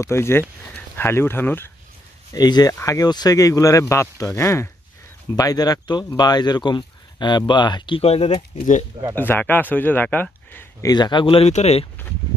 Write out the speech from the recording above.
তো এই যে হালি উঠানোর, এই যে আগে হচ্ছে গিয়ে এইগুলারে বাঁধতো, হ্যাঁ, বাইদে রাখতো, বা এই যেরকম বা কি কয় রে, এই যে ঝাঁকা আছে, ওই যে ঝাঁকা, এই ঝাঁকাগুলোর ভিতরে।